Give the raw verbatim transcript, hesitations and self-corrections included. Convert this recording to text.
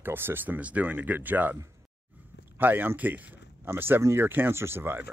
System is doing a good job. Hi, I'm Keith. I'm a seven-year cancer survivor.